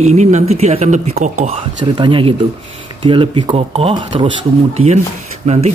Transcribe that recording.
Ini nanti dia akan lebih kokoh ceritanya gitu. Dia lebih kokoh, terus kemudian nanti.